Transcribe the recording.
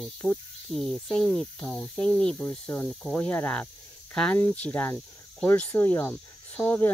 붓기, 생리통, 생리불순, 고혈압, 간질환, 골수염, 소변.